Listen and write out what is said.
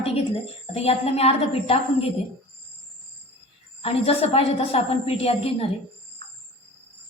घेतलं. आता यातलं मी अर्ध पीठ टाकून घेते आणि जसं पाहिजे तसं आपण पीठ यात घेणार आहे.